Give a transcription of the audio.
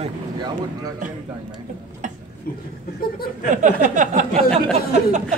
Yeah, I wouldn't touch anything, man.